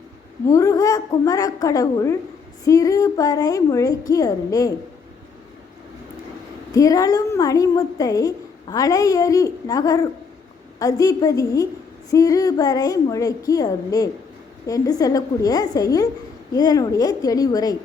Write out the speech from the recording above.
முருக குமரக்கடவுள் சிறுபறை முழக்கி அருளே. திரளும் மணிமுத்தை அலையரி நகர் அதிபதி சிறுபறை முழக்கி அருளே என்று சொல்லக்கூடிய செயல் இதனுடைய தெளிவுரை.